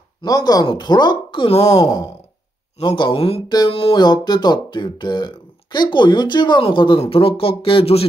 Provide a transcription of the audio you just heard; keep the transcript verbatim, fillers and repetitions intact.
なんかあのトラックの、なんか運転もやってたって言って、結構 YouTuber の方でもトラッカー系女子。